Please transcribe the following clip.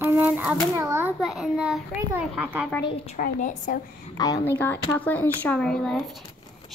And then a vanilla, but in the regular pack I've already tried it, so I only got chocolate and strawberry left.